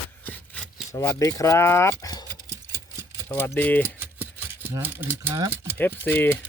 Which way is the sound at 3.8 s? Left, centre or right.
Right.